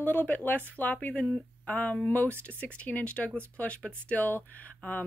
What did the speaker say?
A little bit less floppy than most 16-inch Douglas plush, but still